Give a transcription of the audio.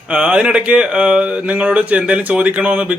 അതിനിടയ്ക്ക് നിങ്ങളോട് എന്തെങ്കിലും ചോദിക്കണമെന്ന് ബിഗ്